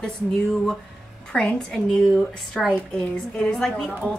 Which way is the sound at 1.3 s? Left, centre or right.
Centre.